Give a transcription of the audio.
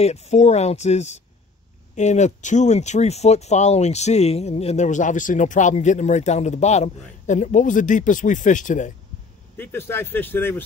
At 4 ounces in a 2 and 3 foot following sea, and there was obviously no problem getting them right down to the bottom. Right. And what was the deepest we fished today? Deepest I fished today was